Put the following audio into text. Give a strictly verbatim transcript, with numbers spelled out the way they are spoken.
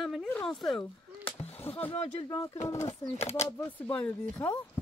منی راسو. می‌خوام بیام جل بیام کنم نستنی که باید برسی بای ببی خب.